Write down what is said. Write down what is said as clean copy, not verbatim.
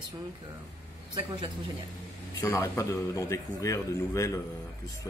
Que c'est pour ça que moi je la trouve géniale. Puis on n'arrête pas d'en découvrir de nouvelles, que ce soit.